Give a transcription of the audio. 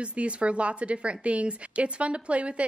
Use these for lots of different things. It's fun to play with it.